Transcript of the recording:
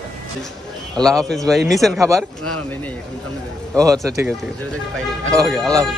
আল্লাহ হাফিজ ভাই, নিছেন খাবার? না না, নেই, এখন সামনে। ও আচ্ছা, ঠিক আছে, ঠিক আছে, ওকে, আল্লাহ হাফিজ।